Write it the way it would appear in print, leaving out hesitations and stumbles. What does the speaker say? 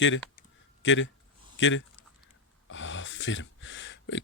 Geri. Geri. Geri. Aferin. Böyle.